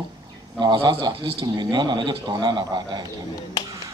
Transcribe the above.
Na wazazi at least mmeniona, najua tutaonana baadaye tena.